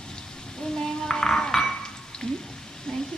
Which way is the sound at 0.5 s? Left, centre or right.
Centre.